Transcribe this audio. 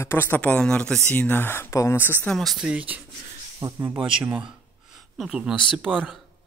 Проста паливна ротаційна паливна система стоїть. От ми бачимо. Ну, тут у нас сепар.